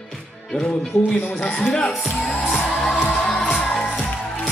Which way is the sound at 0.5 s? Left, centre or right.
Left.